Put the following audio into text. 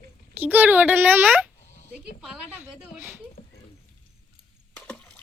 কি করবো ওটা না মা? দেখি পালাটা বেঁধে ওঠে কি।